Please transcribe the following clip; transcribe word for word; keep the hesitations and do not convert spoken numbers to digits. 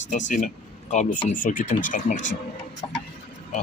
Vasıtasıyla kablosunu, soketini çıkartmak için.